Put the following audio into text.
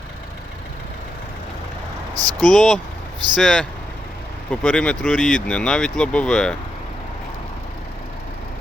Скло все по периметру рідне, навіть лобове.